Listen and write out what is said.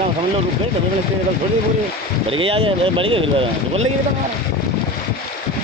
समझ लो रुक गई, तभी मैंने स्पीड छोड़ दी पूरी, बढ़ गई आगे, बढ़ गई, फिर रुकने लगी एकदम यार।